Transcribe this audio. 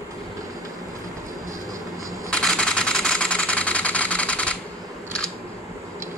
(no speech)